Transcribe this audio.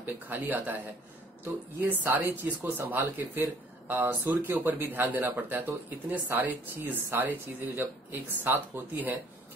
पे खाली आता है। तो ये सारे चीज को संभाल के फिर सुर के ऊपर भी ध्यान देना पड़ता है। तो इतने सारे चीजें जब एक साथ होती हैं।